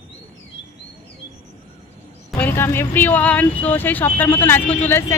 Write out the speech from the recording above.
Welcome everyone. তো সেই সপ্তাহের মতন আজকে চলে এসেছে।